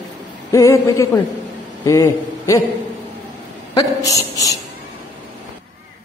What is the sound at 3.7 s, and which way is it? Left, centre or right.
Speech, centre.